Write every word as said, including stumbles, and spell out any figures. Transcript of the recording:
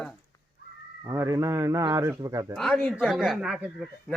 ಹಂಗಾರೆ ಇನ್ನ ಇನ್ನ ಆರು ಇಂಚ್ ಬೇಕಾತೆ. ಆರು ಇಂಚ್. ನಾಲ್ಕು ಇಂಚ್ ಬೇಕು.